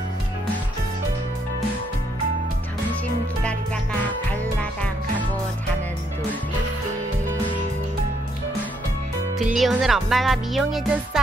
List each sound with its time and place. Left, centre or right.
9.5 s speech: centre